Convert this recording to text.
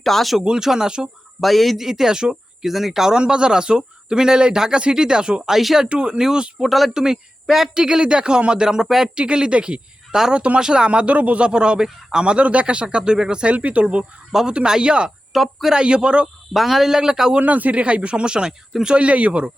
একটু আসো, গুলশান আসো, বা এই ইতে আসো, কি জানি কারওয়ান বাজার আসো, তুমি নাইলে এই ঢাকা সিটিতে আসো, আইসা একটু নিউজ পোর্টালে তুমি প্র্যাকটিক্যালি দেখো আমাদের, আমরা প্র্যাকটিক্যালি দেখি, তারপর তোমার সাথে আমাদেরও বোঝাপড়া হবে, আমাদেরও দেখা সাক্ষাৎ হইবে, একটা সেলফি তুলবো। বাবু তুমি আইয়া টপ করে আইয়ে পড়ো, বাঙালি লাগলে কাউর নাম সিরে খাইবে, সমস্যা নাই, তুমি চললে আইয়ে পড়ো।